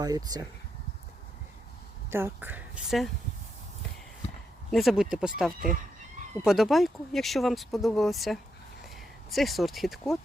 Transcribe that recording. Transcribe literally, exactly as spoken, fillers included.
Так, все. Не забудьте поставити уподобайку, якщо вам сподобалося. Це сорт Хіткот.